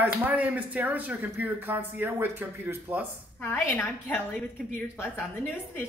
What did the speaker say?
Guys, my name is Terrence, your computer concierge with Computers Plus. Hi, and I'm Kelly with Computers Plus. I'm the newest addition.